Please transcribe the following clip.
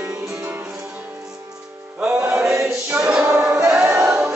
But it sure felt